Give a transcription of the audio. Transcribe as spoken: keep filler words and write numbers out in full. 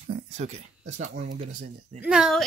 It's okay. That's not one we're going to send you. No,